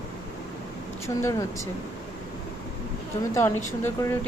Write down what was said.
সুন্দর হচ্ছে। তুমি তো অনেক সুন্দর করে রুটি।